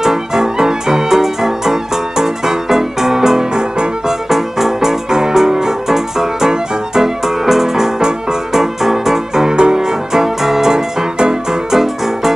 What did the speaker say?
(no speech)